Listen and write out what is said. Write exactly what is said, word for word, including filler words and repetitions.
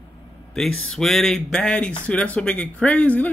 They swear they baddies too. That's what make it crazy. Look.